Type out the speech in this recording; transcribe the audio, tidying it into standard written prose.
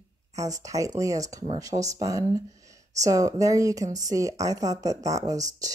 as tightly as commercial spun. So there you can see, I thought that that was